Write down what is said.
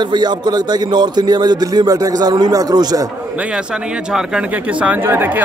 सिर्फ ये आपको लगता है कि नॉर्थ इंडिया में जो दिल्ली में बैठे हैं किसान उन्हीं में आक्रोश है? नहीं, ऐसा नहीं है। झारखंड के किसान जो है, देखिए।